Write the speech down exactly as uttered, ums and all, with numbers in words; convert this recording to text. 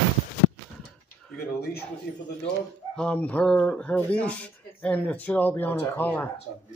You got a leash with you for the dog? Um, her her leash, and it should all be on her collar. It's on.